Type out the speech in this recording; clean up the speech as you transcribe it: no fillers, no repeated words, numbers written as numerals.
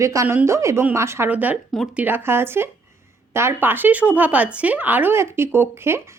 বিবেকানন্দ এবং মা সারদার মূর্তি রাখা আছে। তার পাশে শোভা পাচ্ছে আরও একটি কক্ষে।